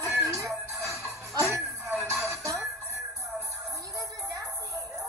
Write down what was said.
When you guys were dancing.